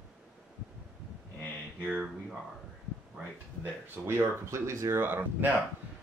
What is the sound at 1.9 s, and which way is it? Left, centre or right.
Speech, centre.